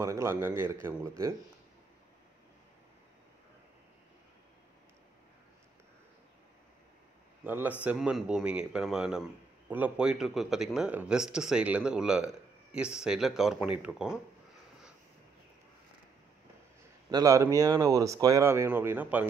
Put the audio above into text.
மரங்கள் அங்கங்கே இருக்குது உங்களுக்கு. நல்ல செம்மண் பூமிங்க. இப்போ நம்ம உள்ளே போயிட்டுருக்கிறது பார்த்திங்கன்னா வெஸ்ட் சைட்லேருந்து உள்ள ஈஸ்ட் சைடில் கவர் பண்ணிகிட்ருக்கோம். நல்ல அருமையான ஒரு ஸ்கொயராக வேணும் அப்படின்னா பாருங்கள்.